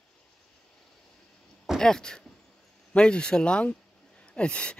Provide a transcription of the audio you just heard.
Echt. Meters zo lang. Het